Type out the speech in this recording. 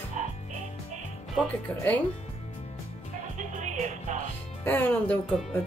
Pak ik er één. En dan doe ik hem het